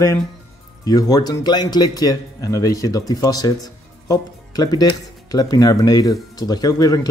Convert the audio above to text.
Erin. Je hoort een klein klikje en dan weet je dat die vast zit. Hop, klepje dicht, klepje naar beneden totdat je ook weer een